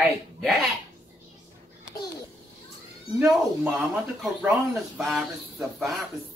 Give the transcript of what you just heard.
Like that? No, Mama, the coronavirus is a virus.